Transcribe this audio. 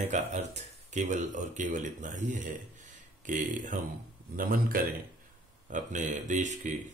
का अर्थ केवल और केवल इतना ही है कि हम नमन करें अपने देश की।